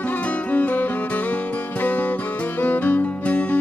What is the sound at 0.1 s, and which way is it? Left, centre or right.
Music, left.